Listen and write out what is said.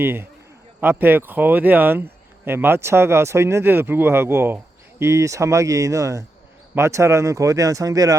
앞에 거대한 마차가 서 있는데도 불구하고 이 사마귀는 마차라는 거대한 상대를